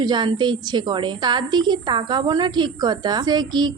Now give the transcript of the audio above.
জানতে ইচ্ছে করে। তার দিকে তাকাবো না ঠিক কথা, সে কি।